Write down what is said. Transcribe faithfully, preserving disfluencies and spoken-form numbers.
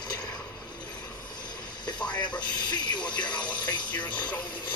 If I ever see you again, I will take your soul.